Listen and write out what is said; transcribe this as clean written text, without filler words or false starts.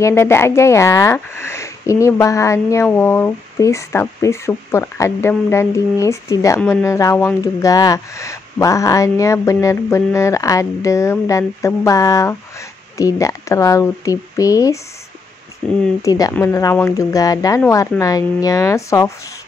Bagian dada aja ya. Ini bahannya wolfis tapi super adem dan dingin, tidak menerawang juga. Bahannya benar-benar adem dan tebal, tidak terlalu tipis, tidak menerawang juga, dan warnanya soft.